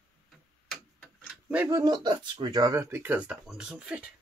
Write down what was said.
Maybe not that screwdriver because that one doesn't fit.